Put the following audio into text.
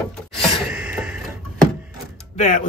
That